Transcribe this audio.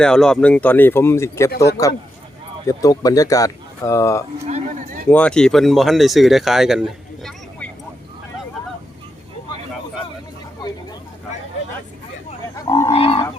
แล้วรอบหนึงตอนนี้ผมสิเก็บตกครับ เก็บตกบรรยากาศ งัวที่เพิ่นบ่ทันได้ซื้อได้ขายกัน